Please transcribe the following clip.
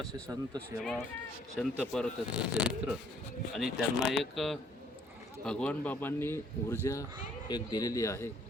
असे संत सेवा, संत पर त्यांचं चरित्र आणि त्यांना एक भगवान बाबांनी ऊर्जा एक दिलेली आहे.